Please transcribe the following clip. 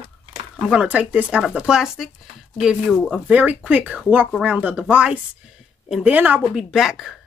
I'm going to take this out of the plastic, give you a very quick walk around the device, and then I will be back.